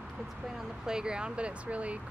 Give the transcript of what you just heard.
Kids playing on the playground, but it's really